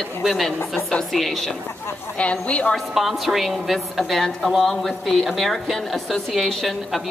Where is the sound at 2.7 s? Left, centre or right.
Centre.